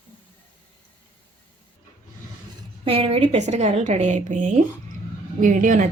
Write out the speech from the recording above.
వేడి వేడి పెసరగారెలు రెడీ అయిపోయాయి. వీడియో.